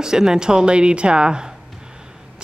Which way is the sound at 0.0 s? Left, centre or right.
Centre.